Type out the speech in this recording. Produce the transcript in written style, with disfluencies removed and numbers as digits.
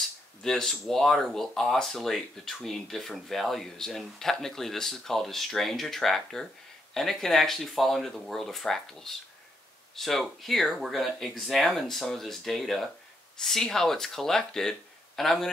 This water will oscillate between different values, and technically this is called a strange attractor, and it can actually fall into the world of fractals. So here we're going to examine some of this data, see how it's collected, and I'm going to